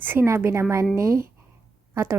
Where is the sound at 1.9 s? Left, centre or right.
Right.